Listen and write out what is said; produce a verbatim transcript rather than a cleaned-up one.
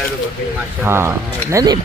हाँ, नहीं नहीं।